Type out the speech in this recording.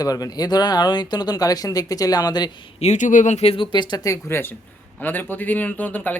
পারবেন। এই ধরনের আরও নিত্য নতুন কালেকশন দেখতে চাইলে আমাদের ইউটিউব এবং ফেসবুক পেজটা থেকে ঘুরে আসেন। আমাদের প্রতিদিনই নতুন নতুন কালেকশন।